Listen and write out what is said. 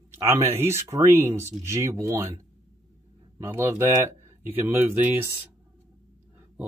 I mean, he screams G1. I love that. You can move these little